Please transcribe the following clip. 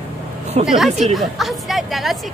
長しあ、しない、駄菓子。